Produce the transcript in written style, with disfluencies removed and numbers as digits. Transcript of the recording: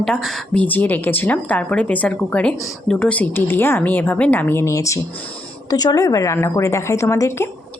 ভিজিয়ে রেখেছিলাম, তারপরে প্রেসার কুকারে দুটো সিটি দিয়ে আমি এভাবে নামিয়ে নিয়েছি। তো চলো এবার রান্না করে দেখাই তোমাদেরকে।